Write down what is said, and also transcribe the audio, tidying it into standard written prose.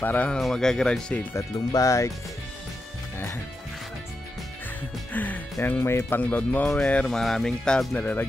Parang magagarage sale, tatlong bike. Yung may pang lawn mower, maraming tab na lalagyan.